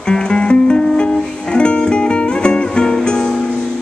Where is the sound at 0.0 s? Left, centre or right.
Centre.